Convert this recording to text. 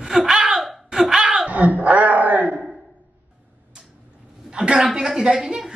Agkarampi ka ti daytoy niya.